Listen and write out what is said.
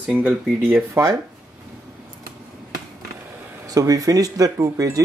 Single PDF file. So we finished the two pages.